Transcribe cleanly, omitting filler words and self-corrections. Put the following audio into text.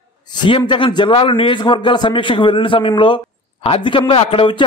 CM Jagan జిల్లాల నియోజకవర్గాల సమీక్షకు వెళ్లిన సమయంలో ఆర్థికంగా అక్కడ వచ్చే